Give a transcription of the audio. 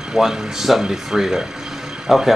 173 there. Okay,